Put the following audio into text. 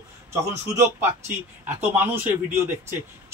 যখন সুযোগ পাচ্ছি, এত মানুষ এই ভিডিও দেখছে।